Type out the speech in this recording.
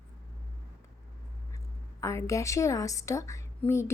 আর গ্যাসের আঁচটা মিডিয়াম।